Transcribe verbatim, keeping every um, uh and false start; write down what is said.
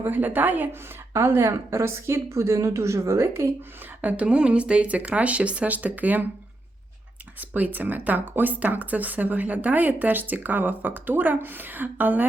Виглядає, але розхід буде, ну, дуже великий, тому, мені здається, краще все ж таки спицями. Так, ось так це все виглядає, теж цікава фактура, але